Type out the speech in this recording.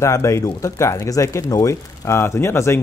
Ta đầy đủ tất cả những cái dây kết nối. Thứ nhất là dây.